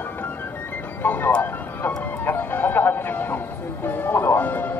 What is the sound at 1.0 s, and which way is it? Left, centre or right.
Speech, left.